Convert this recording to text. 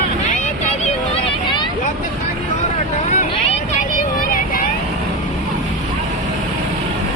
ಯಾತಕ್ಕಾಗಿ ಹೋರಾಟ? ನ್ಯಾಯಕ್ಕಾಗಿ ಹೋರಾಟ.